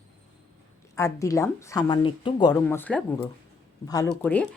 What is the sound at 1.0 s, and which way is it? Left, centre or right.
Speech, centre.